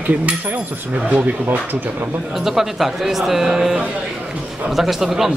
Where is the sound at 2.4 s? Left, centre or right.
Centre.